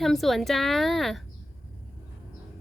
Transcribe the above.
ทำสวนจ้า